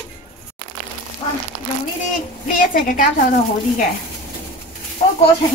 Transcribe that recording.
哇！用呢一隻嘅膠手套好啲嘅，不過過程。